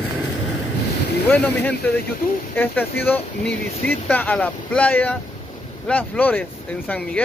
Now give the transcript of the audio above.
Y bueno, mi gente de YouTube, esta ha sido mi visita a la playa Las Flores en San Miguel.